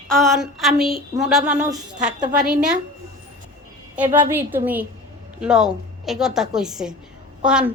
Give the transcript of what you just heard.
আমি মোটা মানুষ থাকতে পারি না, এভাবেই তুমি লও, এ কথা কইছে। ওখান।